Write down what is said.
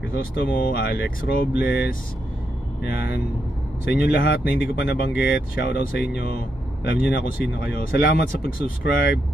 Crisostomo, Alex Robles. Yan. Sa inyo lahat na hindi ko pa nabanggit, shoutout sa inyo. Alam niyo na kung sino kayo. Salamat sa pag-subscribe.